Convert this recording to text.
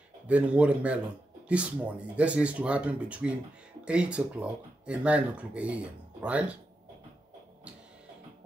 Then watermelon this morning. This is to happen between 8 o'clock and 9 o'clock a.m., right?